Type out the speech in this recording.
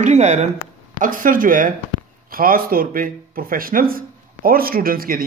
Soldering iron अक्सर जो है ख़ास तौर पे प्रोफेशनल्स और स्टूडेंट्स के लिए।